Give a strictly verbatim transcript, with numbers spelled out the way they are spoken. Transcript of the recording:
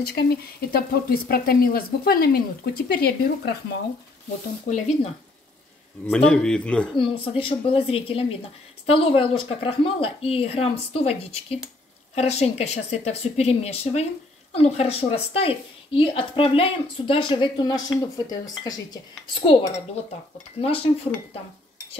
Это, то есть протомилось буквально минутку. Теперь я беру крахмал. Вот он, Коля, видно? Мне Стол... видно. Ну, смотри, чтобы было зрителям видно. Столовая ложка крахмала и грамм сто водички. Хорошенько сейчас это все перемешиваем. Оно хорошо растает. И отправляем сюда же в эту нашу, ну, в эту, скажите, в сковороду, вот так вот, к нашим фруктам.